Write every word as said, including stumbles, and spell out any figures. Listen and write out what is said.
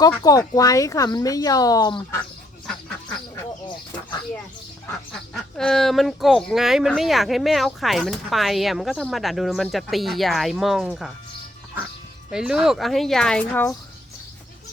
ก็กกไว้ค่ะ มันไม่ยอม เออ มันกกไง มันไม่อยากให้แม่เอาไข่มันไปอ่ะ มันก็ธรรมดาดูนะมันจะตียายมองค่ะ ไปลูกเอาให้ยายเขา